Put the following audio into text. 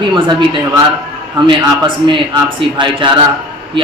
मजहबी त्यौहार हमें आपस में आपसी भाईचारा।